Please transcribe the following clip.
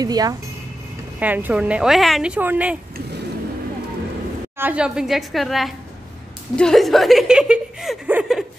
दिया हैंड छोड़ने, ओए हैंड नहीं छोड़ने। आज जंपिंग जैक्स कर रहा है। सॉरी।